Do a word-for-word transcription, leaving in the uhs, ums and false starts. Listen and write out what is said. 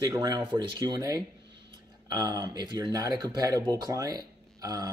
Stick around for this Q and A. Um, if you're not a compatible client, um,